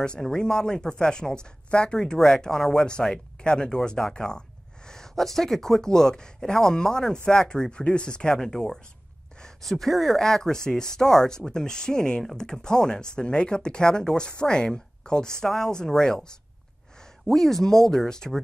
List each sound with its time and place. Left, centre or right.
0.0 s speech: centre
2.1 s speech: centre
17.3 s speech: centre